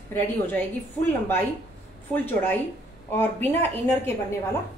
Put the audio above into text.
Ready हो जाएगी। Full लंबाई, फुल चौड़ाई और बिना इनर के बनने वाला।